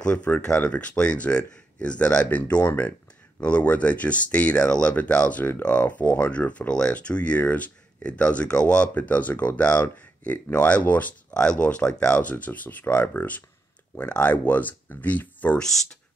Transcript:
Clifford kind of explains it, is that I've been dormant. In other words, I just stayed at 11,400 for the last 2 years. It doesn't go up. It doesn't go down. I lost like thousands of subscribers when I was the first